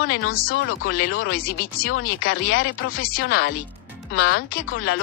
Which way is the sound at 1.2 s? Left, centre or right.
Left.